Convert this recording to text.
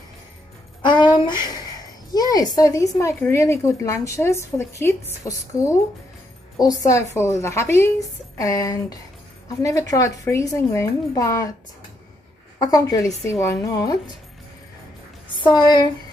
Yeah, so these make really good lunches for the kids, for school, also for the hubbies, and I've never tried freezing them, but I can't really see why not. So